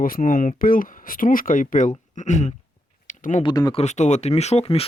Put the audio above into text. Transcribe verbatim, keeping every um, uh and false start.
В основному пил, стружка і пил. Тому будемо використовувати мішок. Мішок.